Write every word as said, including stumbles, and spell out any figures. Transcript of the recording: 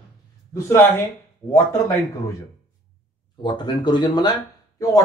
दुसरं आहे water line corrosion. Water line corrosion म्हणा किंवा.